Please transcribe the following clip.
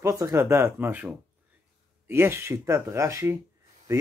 פה צריך לדעת משהו. יש שיטת רש"י.